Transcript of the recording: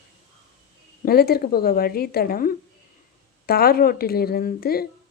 நிலத்திற்கு போக வழித்தடம் தார் ரோட்டிலிருந்து.